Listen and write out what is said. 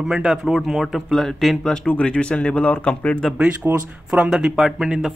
Upload mode 10+2 graduation level और complete the bridge course from the department in the।